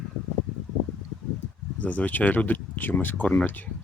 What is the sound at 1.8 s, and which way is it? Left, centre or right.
Speech, centre.